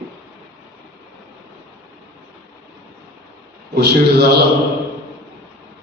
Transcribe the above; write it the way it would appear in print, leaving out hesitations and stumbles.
उशीर झाला.